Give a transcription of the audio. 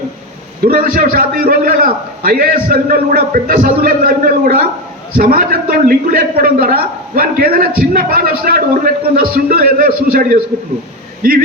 దురదృష్టవశాత్తు ఈ రోజులలో ఐఏఎస్ చదివిన వాళ్ళు కూడా, పెద్ద చదువులు చదివిన వాళ్ళు కూడా సమాజంతో లింకు లేకపోవడం ద్వారా వానికి ఏదైనా చిన్న బాధ వస్తే ఆడు ఊరు పెట్టుకొని వస్తుండు, ఏదో సూసైడ్ చేసుకుంటున్నాడు. ఈ.